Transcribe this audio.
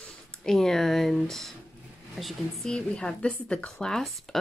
And as you can see, we have, this is the clasp